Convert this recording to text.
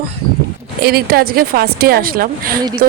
এদিকটা আজকে ফার্স্টে আসলাম। তো।